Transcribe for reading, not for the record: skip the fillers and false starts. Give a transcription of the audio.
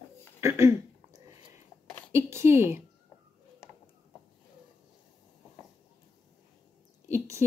2. 2.